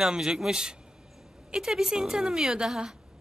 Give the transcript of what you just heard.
İnanmayacakmış? E tabi seni tanımıyor daha.